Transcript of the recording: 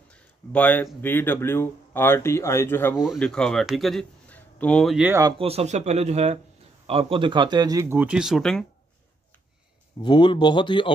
Bye BWRTI जो है वो लिखा हुआ है, ठीक है जी। तो ये आपको सबसे पहले जो है आपको दिखाते हैं जी गुची सूटिंग वूल, बहुत ही।